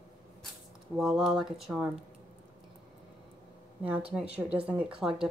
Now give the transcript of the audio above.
Voila, like a charm. Now to make sure it doesn't get clogged up